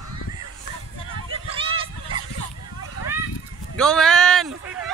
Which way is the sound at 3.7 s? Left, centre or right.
Centre.